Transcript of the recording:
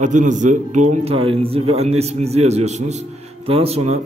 Adınızı, doğum tarihinizi ve anne isminizi yazıyorsunuz. Daha sonra